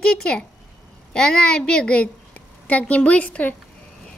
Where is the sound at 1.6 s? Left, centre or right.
Centre.